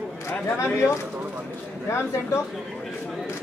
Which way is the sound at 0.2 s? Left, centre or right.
Left.